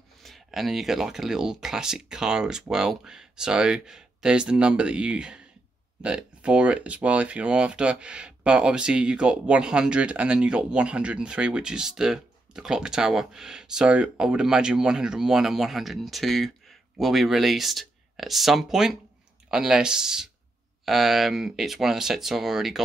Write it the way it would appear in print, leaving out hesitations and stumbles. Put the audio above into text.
And then you get like a little classic car as well. So there's the number that for it as well if you're after. But obviously you got 100 and then you got 103, which is the clock tower. So I would imagine 101 and 102 will be released at some point, unless it's one of the sets I've already got.